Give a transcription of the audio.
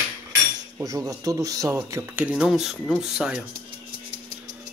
Vou jogar todo o sal aqui, ó, porque ele não sai, ó.